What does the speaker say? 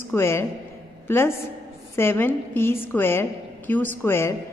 Square plus 7p square q square.